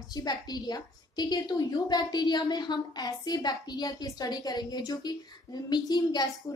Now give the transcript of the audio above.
Bacteria, ठीक है। तो you bacteria में हम ऐसे बैक्टीरिया की स्टडी करेंगे जो कि मीथेन गैस को